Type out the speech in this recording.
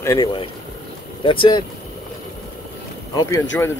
Anyway, that's it. I hope you enjoyed the